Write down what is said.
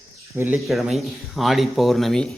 வெள்ளிக்கிழமை ஆடி பௌர்ணமி.